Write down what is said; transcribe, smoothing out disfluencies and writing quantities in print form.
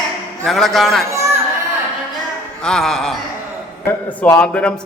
ഞങ്ങളെ കാണാൻ. ആ ആ ആ സ്വാതന്ത്ര്യം.